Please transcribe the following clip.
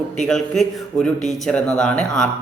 കുട്ടികൾക്ക് ഒരു ടീച്ചർ എന്നതാണ്.